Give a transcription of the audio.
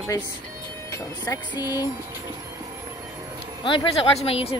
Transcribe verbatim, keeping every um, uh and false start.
Everybody's so sexy. The only person watching my YouTube.